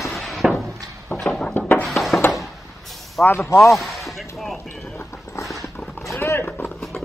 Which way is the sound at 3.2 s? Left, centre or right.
Centre.